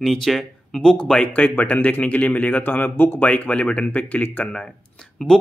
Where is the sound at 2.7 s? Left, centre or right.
Left.